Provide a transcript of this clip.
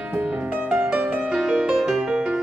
(no speech)